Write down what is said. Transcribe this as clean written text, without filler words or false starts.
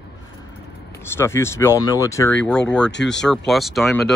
Stuff used to be all military World War II surplus, dime a